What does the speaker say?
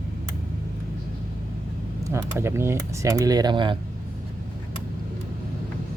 อ่ะขยับนี้เสียงรีเลย์ทำงาน